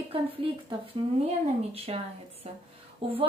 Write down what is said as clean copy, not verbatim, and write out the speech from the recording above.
Конфликтов не намечается. У вас